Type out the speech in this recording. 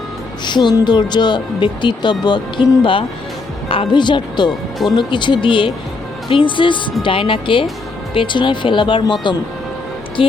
সৌন্দর্য, ব্যক্তিত্ব কিংবা আভিজাত্য কোনো কিছু দিয়ে প্রিন্সেস ডায়নাকে পেছনে ফেলাবার মতন।